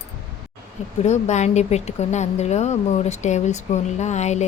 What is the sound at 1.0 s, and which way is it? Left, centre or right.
Speech, left.